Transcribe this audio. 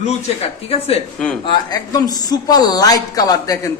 Blue checker, ঠিক আছে? একদম super light colour দেখেন।